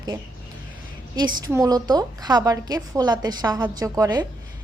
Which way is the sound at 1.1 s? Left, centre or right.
Centre.